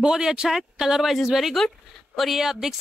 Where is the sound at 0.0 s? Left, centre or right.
Centre.